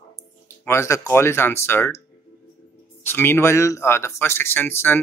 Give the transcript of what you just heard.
Once the call is answered, so meanwhile the first extension